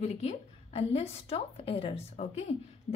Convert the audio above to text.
Will give a list of errors. Okay.